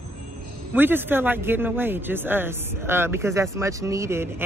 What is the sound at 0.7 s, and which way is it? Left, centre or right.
Speech, centre.